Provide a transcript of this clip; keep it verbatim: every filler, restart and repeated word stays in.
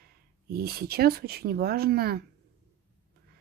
И сейчас очень важно